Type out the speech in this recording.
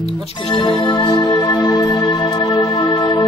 Počkej, ještě ne.